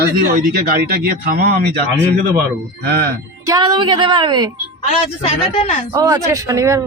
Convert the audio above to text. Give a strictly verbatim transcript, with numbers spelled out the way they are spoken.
ওইদিকে গাড়িটা গিয়ে থামাও, আমি যাচ্ছি। আমিও খেতে পারবো। হ্যাঁ। কেন তুমি খেতে পারবে? আর আজকে স্যাটারডে না? ও, আজকে শনিবার।